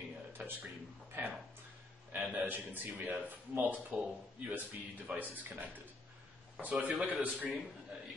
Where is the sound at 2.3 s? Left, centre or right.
Right.